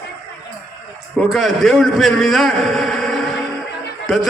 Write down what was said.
ఒక దేవుడి పేరు మీద పెద్ద.